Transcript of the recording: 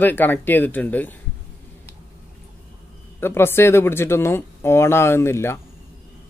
Connect ചെയ്തിട്ടുണ്ട്. ഇത് press ചെയ്ത് പിടിച്ചിട്ടൊന്നും ഓണാകുന്നില്ല.